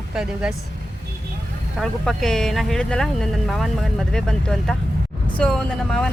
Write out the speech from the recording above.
ಹೋಗ್ತಾ ಇದೀವಿ ಗೈಸ್ ತಾಳಗುಪ್ಪಕ್ಕೆ. ನಾ ಹೇಳಿದ್ನಲ್ಲ, ಇನ್ನು ನನ್ನ ಮಾವನ ಮಗನ ಮದುವೆ ಬಂತು ಅಂತ. ಸೊ ನನ್ನ ಮಾವನ.